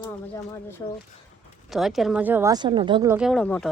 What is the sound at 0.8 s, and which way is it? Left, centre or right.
Speech, centre.